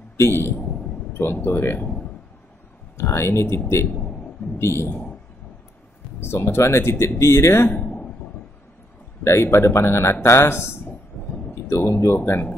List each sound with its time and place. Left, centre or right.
0.2 s speech: left
3.0 s a man's voice: left
6.2 s speech: left
9.2 s speech: left
11.1 s a sound: left
11.6 s speech: left